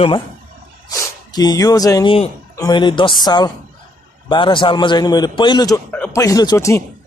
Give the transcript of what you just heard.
कि यो चाहिँ नि मैले 10 साल 12 सालमा चाहिँ नि मैले पहिलोचोटि।